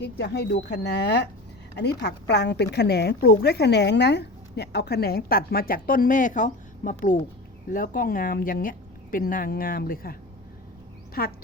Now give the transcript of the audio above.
กิ๊กจะให้ดูคะน้า อันนี้ผักปลังเป็นแขนงปลูกด้วยแขนงนะ เนี่ยเอาแขนงตัดมาจากต้นแม่เขามาปลูก แล้วก็งามอย่างเงี้ยเป็นนางงามเลยค่ะ ผัก